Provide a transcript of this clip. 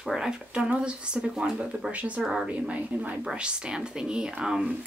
For it. I don't know the specific one, but the brushes are already in my brush stand thingy.